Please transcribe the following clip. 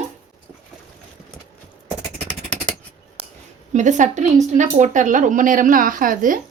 இதை சட்டுன்னு இன்ஸ்டண்ட்டாக போட்டுடலாம், ரொம்ப நேரம்லாம் ஆகாது.